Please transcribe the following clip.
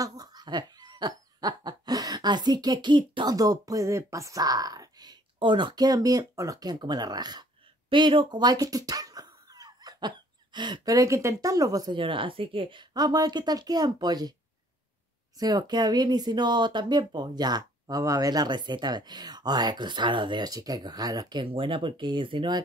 Así que aquí todo puede pasar. O nos quedan bien o nos quedan como la raja. Pero como hay que intentarlo. Pero hay que intentarlo, pues, señora. Así que vamos a ver qué tal quedan, pues. Si nos queda bien y si no, también, pues ya. Vamos a ver la receta. Ay, cruzar los dedos, chicas, que ojalá nos queden buenas, porque si no.